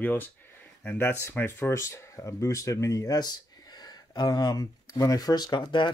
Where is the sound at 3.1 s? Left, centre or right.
Left.